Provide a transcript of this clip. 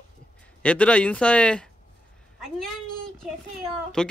얘들아, 인사해. 안녕히 계세요.